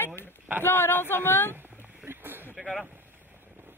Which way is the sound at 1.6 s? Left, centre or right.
Right.